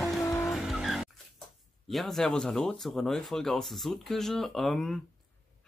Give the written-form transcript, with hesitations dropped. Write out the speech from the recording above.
Ja, servus, hallo zu einer neuen Folge aus der Sudküche.